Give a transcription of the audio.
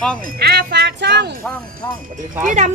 ช่อง ฝากช่อง ช่องสวัสดีครับ พี่ดำ